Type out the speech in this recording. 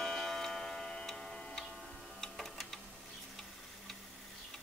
(no speech)